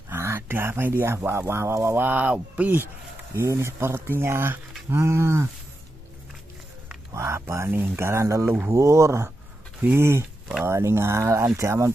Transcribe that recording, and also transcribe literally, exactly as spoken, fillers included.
Ada apa ini ya? Wow, wow, wow, wow, wow. Pih, ini sepertinya, hmm, wah, peninggalan leluhur. Wih, peninggalan zaman.